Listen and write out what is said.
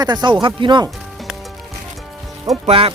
แต่เช้าครับพี่น้อง เอาปลา